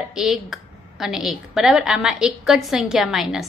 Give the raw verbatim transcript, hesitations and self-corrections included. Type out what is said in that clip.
એક અને એક, બરાબર? આમાં એક જ સંખ્યા માઇનસ.